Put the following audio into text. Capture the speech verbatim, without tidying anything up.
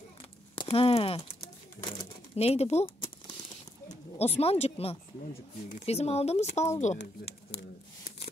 He. Neydi bu? Osmancık mı? Osmancık diye geçiyor. Bizim aldığımız baldo. Yerli. He.